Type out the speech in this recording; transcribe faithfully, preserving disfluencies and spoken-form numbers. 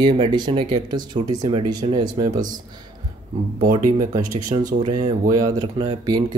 ये मेडिसिन है कैक्टस, छोटी सी मेडिसिन है, इसमें बस बॉडी में कंस्ट्रिक्शंस हो रहे हैं वो याद रखना है, पेन।